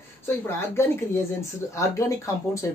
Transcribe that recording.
So ఇప్పుడు organic reagents, organic compounds.